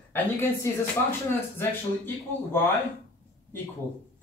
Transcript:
And you can see this function is actually equal y equal.